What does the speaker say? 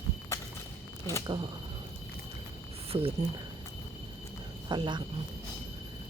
แกก็ ฝืน พลัง